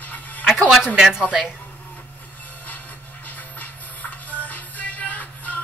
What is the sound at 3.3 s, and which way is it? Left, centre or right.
Music, left.